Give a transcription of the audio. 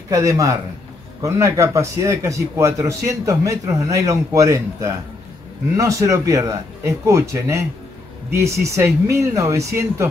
Pesca de mar, con una capacidad de casi 400 metros de nylon 40. No se lo pierdan. Escuchen, ¿eh? 16.900.